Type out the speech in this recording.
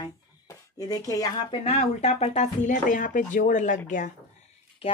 ये देखिए यहाँ पे ना उल्टा पलटा सीले तो यहाँ पे जोड़ लग गया। क्या।